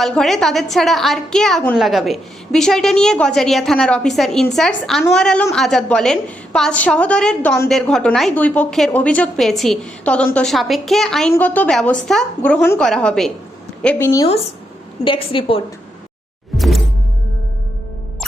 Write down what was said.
ঘরে তাদের ছাড়া আর কে আগুন লাগাবে? বিষয়টা নিয়ে গজারিয়া থানার officer in charge Anwar Alam Azad বলেন, পাঁচ সহোদরের দ্বন্দ্বের ঘটনায় দুই পক্ষের অভিযোগ পেয়েছি। তদন্ত সাপেক্ষে আইনগত ব্যবস্থা গ্রহণ করা হবে। AB news desk report.